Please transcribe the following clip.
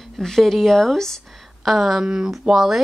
Videos, wallet.